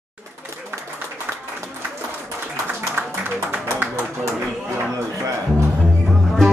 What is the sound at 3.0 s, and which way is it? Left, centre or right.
Music, right.